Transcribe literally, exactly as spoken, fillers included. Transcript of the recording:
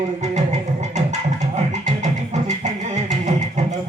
அடிக்கடி குடிக்கலேடி.